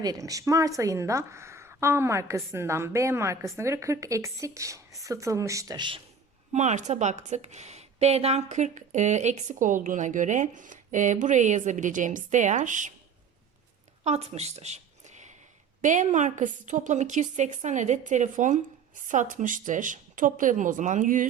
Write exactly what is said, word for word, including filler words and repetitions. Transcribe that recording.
Verilmiş. Mart ayında A markasından B markasına göre kırk eksik satılmıştır. Mart'a baktık. B'den kırk e, eksik olduğuna göre e, buraya yazabileceğimiz değer altmıştır. B markası toplam iki yüz seksen adet telefon satmıştır. Toplayalım o zaman. yüz.